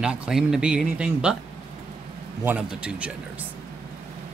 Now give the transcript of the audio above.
Not claiming to be anything but one of the two genders.